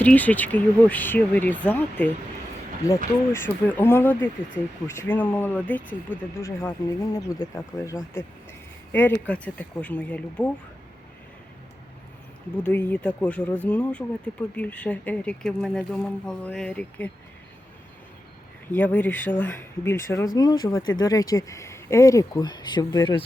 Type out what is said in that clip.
Трішечки його ще вирізати для того, щоб омолодити цей кущ. Він омолодиться і буде дуже гарний, він не буде так лежати. Еріка — це також моя любов. Буду її також розмножувати побільше. Еріки, в мене вдома мало Еріки. Я вирішила більше розмножувати. До речі, Еріку, щоб ви